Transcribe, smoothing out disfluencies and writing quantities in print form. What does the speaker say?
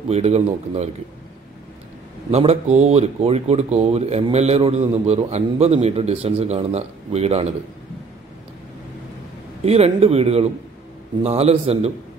വീടുകൾ നോക്കുന്നവർക്ക് നമ്മുടെ കോവൂർ, കോഴിക്കോട് കോവൂർ MLA റോഡിൽ നിന്നും വെറും 50 മീറ്റർ ഡിസ്റ്റൻസ് കാണുന്ന വീടാണിത്. ഈ രണ്ട് വീടുകളും 4.5 സെന്റും.